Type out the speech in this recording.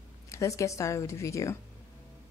Let's get started with the video.